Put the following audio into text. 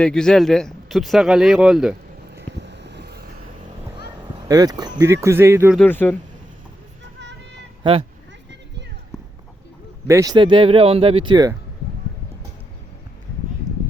Güzeldi. Tutsa kaleyi goldü. Evet, biri Kuzey'i durdursun. Heh. 5'te devre, 10'da bitiyor.